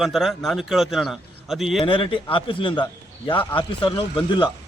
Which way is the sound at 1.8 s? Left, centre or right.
Left.